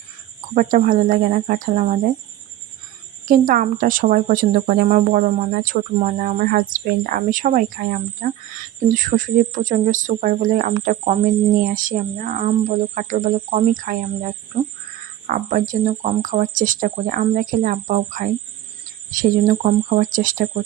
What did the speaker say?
খুব একটা ভালো লাগে না কাঁঠাল আমাদের। কিন্তু আমটা সবাই পছন্দ করে, আমার বড় মনা, ছোটো মনা, আমার হাজব্যান্ড, আমি সবাই খাই আমটা। কিন্তু শ্বশুরের প্রচণ্ড সুগার বলে আমটা কমে নিয়ে আসি আমরা। আম বলো কাঁঠাল বলো কমই খাই আমরা একটু। আব্বার জন্য কম খাওয়ার চেষ্টা করি, আমরা খেলে আব্বাও খায়, সেই জন্য কম খাওয়ার চেষ্টা করি।